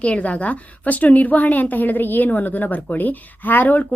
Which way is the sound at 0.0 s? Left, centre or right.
Left.